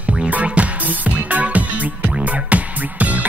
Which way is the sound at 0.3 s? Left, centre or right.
Right.